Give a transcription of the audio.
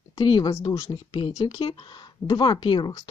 3 воздушных петельки, 2 первых.